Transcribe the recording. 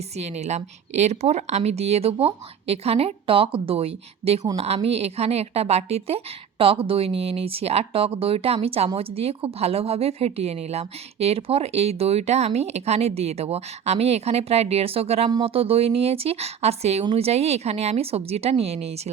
মিশিয়ে নিলাম। এরপর আমি দিয়ে দেবো এখানে টক দই। দেখুন, আমি এখানে একটা বাটিতে টক দই নিয়ে নিয়েছি আর টক দইটা আমি চামচ দিয়ে খুব ভালোভাবে ফেটিয়ে নিলাম। এরপর এই দইটা আমি এখানে দিয়ে দেবো। আমি এখানে প্রায় 150 গ্রাম মতো দই নিয়েছি আর সেই অনুযায়ী এখানে আমি সবজিটা নিয়ে নিয়েছিলাম।